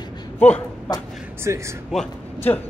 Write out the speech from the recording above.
4, 5, 6, 1, 2.